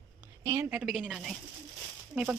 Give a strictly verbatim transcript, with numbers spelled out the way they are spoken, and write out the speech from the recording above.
And eto bigay ni nanay. May pag